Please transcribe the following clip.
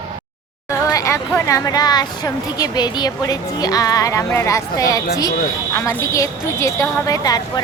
তো এখন আমরা আশ্রম থেকে বেরিয়ে পড়েছি আর আমরা রাস্তায় আছি। আমাদেরকে একটু যেতে হবে, তারপর।